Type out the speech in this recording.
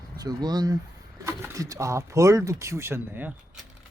이쪽은 벌도 키우셨네요.